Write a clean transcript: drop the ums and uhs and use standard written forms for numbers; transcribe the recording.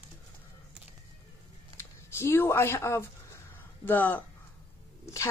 Here I have the